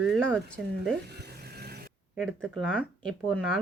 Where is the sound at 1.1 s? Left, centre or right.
Right.